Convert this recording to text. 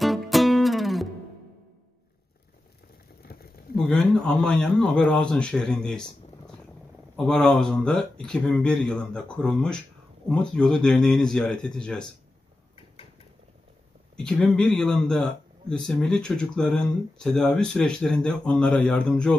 Bugün Almanya'nın Oberhausen şehrindeyiz. Oberhausen'da 2001 yılında kurulmuş Umut Yolu Derneği'ni ziyaret edeceğiz. 2001 yılında lösemili çocukların tedavi süreçlerinde onlara yardımcı